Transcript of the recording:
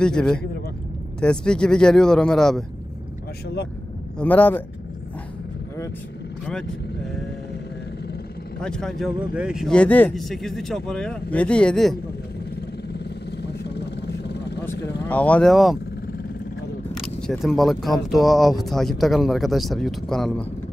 Gibi. Çekilir bak. Tespih gibi geliyorlar Ömer abi. Maşallah. Ömer abi. Evet. Mehmet kaç kanca bu? 5, 7. 6, 7, 8'li çaparaya. 7 7. Maşallah maşallah. Rastgele Mehmet. Hava devam. Hadi bakalım. Çetin Balık Kamp Doğa Av. Takipte kalın arkadaşlar YouTube kanalıma.